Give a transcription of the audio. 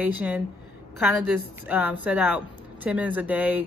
Kind of just set out 10 minutes a day.